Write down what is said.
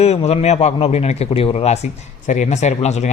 முதன்மையாக பார்க்கணும் அப்படின்னு நினைக்கக்கூடிய ஒரு ராசி. சரி, என்ன சார் இப்படிலாம் சொல்றீங்க?